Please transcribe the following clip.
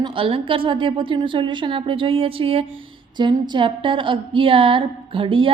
અલંકાર સ્વાધ્યાય પોથીનું સોલ્યુશન આપણે જોઈએ છીએ, જેનું ચેપ્ટર 11 ઘડિયાળ.